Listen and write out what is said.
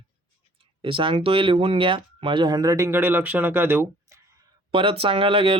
हे सांगतोय, लिहून घ्या, माझ्या हँडरायटिंगकडे लक्ष नका देऊ. परत सांगायला गेलो.